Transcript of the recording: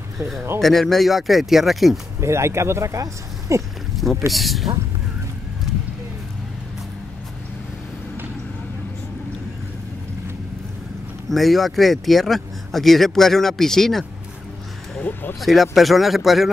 Pero no, tener medio acre de tierra aquí. Ahí cabe otra casa. No, pues. Medio acre de tierra. Aquí se puede hacer una piscina. Si la persona se puede hacer una